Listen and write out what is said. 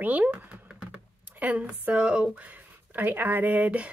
And so I added